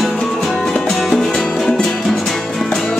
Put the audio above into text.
(no speech)